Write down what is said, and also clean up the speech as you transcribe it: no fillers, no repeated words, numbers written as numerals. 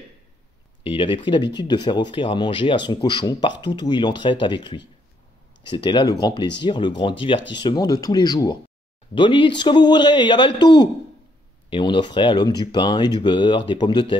Et il avait pris l'habitude de faire offrir à manger à son cochon partout où il entrait avec lui. C'était là le grand plaisir, le grand divertissement de tous les jours. Donnez-lui ce que vous voudrez, il avale tout. Et on offrait à l'homme du pain et du beurre, des pommes de terre.